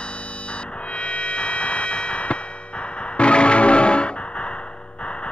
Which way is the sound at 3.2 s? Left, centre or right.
Left.